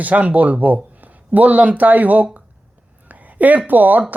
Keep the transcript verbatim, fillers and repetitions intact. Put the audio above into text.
বলবো। বললাম তাই হোক। এরপর।